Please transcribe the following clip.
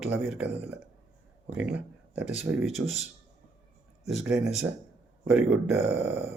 டோட்டலாகவே இருக்காது அதில், ஓகேங்களா? That is why we choose this grain as a very good.